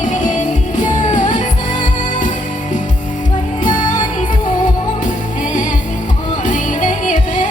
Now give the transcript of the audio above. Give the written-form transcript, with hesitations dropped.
บินเจอ วันงานสูงแอนคอยได้แฟ